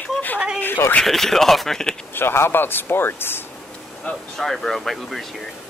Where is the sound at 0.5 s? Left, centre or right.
Left.